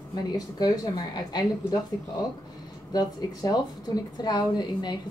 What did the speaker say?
Mijn eerste keuze, maar uiteindelijk bedacht ik me ook dat ik zelf, toen ik trouwde in